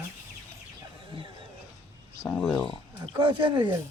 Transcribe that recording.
चांगलं आहे हो. कळते ना.